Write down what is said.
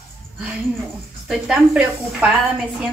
Ay, no, estoy tan preocupada, me siento.